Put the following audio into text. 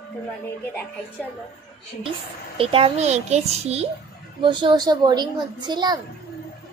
তোমাদেরকে দেখাই, চলো। এটা আমি এঁকেছি, বসে বসে বোরিং হচ্ছিলাম।